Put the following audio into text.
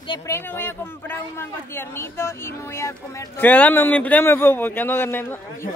De premio voy a comprar un mango tiernito y me voy a comer dos. Que dame mi premio, pues, porque no gané nada.